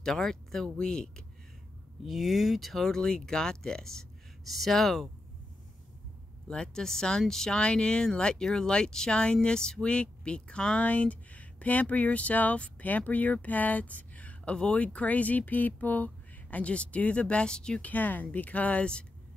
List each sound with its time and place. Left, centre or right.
0.0 s speech: centre
2.0 s speech: centre
6.4 s speech: centre
17.8 s speech: left